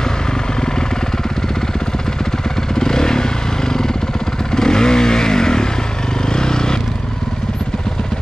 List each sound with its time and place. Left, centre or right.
2.7 s motorcycle: centre
4.6 s vehicle: centre